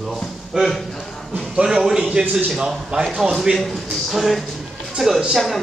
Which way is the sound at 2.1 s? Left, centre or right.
Right.